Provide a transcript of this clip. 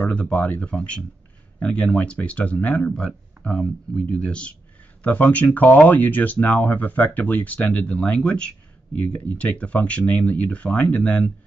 Sort of the body of the function. And again, white space doesn't matter, but we do this. The function call, you just now have effectively extended the language. You take the function name that you defined, and then